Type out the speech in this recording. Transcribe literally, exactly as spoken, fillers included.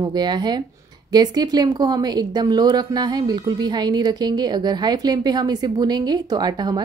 हो गया है। गैस की फ्लेम को हमें एकदम लो रखना है, बिल्कुल भी हाई नहीं रखेंगे। अगर हाई फ्लेम पे हम इसे भूनेंगे तो आटा हमारा।